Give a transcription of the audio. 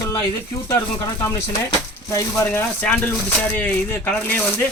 சொல்லலாம். இது க்யூட்டாக இருக்கும் கலர் காம்பினேஷனு. இது பாருங்க, சாண்டல்வுட் சாரி. இது கலர்லேயே வந்து.